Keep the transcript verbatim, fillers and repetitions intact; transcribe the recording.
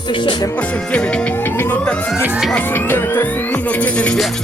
sześć, siedem, osiem, dziewięć. Minuta trzydzieści osiem, dziewięć, osiem minut, jeden, dwie.